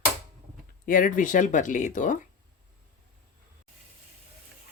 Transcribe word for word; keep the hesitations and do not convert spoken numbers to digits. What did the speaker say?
ಎರಡು ವಿಷಲ್ ಬರಲಿ ಇದು.